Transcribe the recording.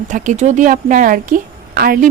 থাকে, যদি আপনার আর কি আর্লি।